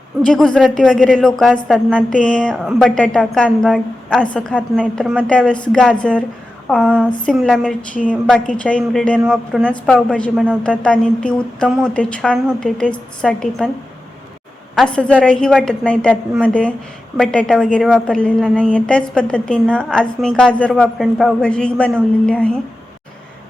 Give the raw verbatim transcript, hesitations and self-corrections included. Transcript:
जे गुजराती वगैरे लोक असतात ना, ते बटाटा, कांदा असं खात नाही, तर मग त्यावेळेस गाजर, सिमला मिरची, बाकीच्या इन्ग्रेडियंट वापरूनच पावभाजी बनवतात आणि ती उत्तम होते, छान होते टेस्टसाठी पण. असं जराही वाटत नाही त्यामध्ये बटाटा वगैरे वापरलेला नाही आहे. त्याच पद्धतीनं आज मी गाजर वापरून पावभाजी बनवलेली आहे.